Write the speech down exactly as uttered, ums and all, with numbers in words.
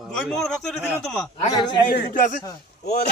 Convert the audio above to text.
ওই মোর ভক্ত দিলাম তোমার। এই দুটো আছে।